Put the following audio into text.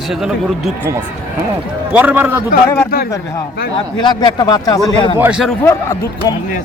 সেজন্য গরুর দুধ কম আছে। পরের বারে যা দুধ পরের বার দুধ বাড়বে, হ্যাঁ। আর লাগবে একটা বাচ্চা আছে। গরু বয়সের উপর আর দুধ কম।